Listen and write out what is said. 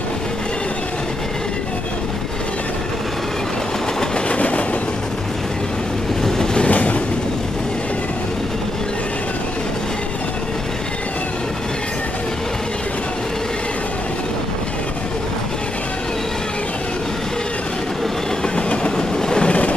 (no speech)